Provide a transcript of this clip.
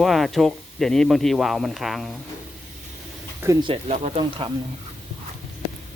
ว่าโช้คเดี๋ยวนี้บางทีวาล์วมันค้าง ขึ้นเสร็จเราก็ต้องค้ำนะ